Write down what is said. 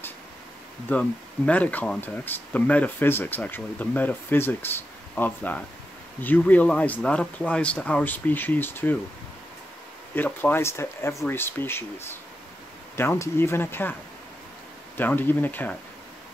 the metacontext, the metaphysics actually, the metaphysics of that, you realize that applies to our species too. It applies to every species, down to even a cat. Down to even a cat.